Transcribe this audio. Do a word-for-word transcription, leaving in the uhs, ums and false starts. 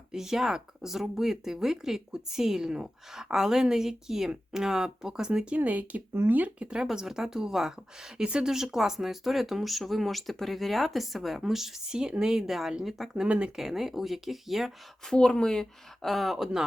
Як зробити викрійку цільну, але на які показники, на які мірки треба звертати увагу. І це дуже класна історія, тому що ви можете перевіряти себе. Ми ж всі не ідеальні, так, не манекени, у яких є форми однакові.